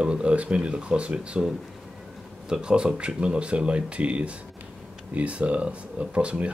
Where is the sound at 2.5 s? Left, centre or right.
Centre.